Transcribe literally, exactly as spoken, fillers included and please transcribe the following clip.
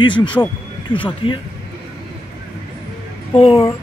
Ishim shok qysh atje, por.